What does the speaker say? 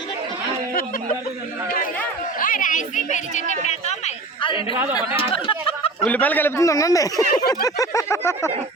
ఉల్లిపాయలు కలుపుతుంది ఉండండి.